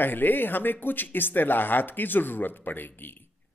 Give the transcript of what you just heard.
पहले हमें कुछ इस्तिलाहात की जरूरत पड़ेगी।